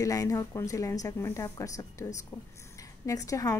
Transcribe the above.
Line है और कौन सी लाइन सेगमेंट है, आप कर सकते हो इसको। नेक्स्ट है हाउ।